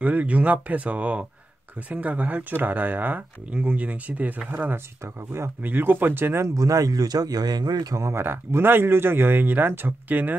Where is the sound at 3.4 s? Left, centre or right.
Right.